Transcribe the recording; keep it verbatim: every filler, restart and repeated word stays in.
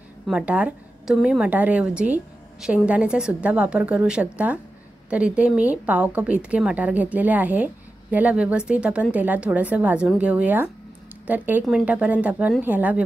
मटार. तुम्ही मटारऐवजी शेंगदाण्याचा सुद्धा वापर करू शकता. तर इथे मी पाव कप इतके मटार घेतलेले आहे. याला व्यवस्थित आपण तेलात थोडंसं भाजून घेऊया. तर एक मिनिटापर्यंत आपण याला.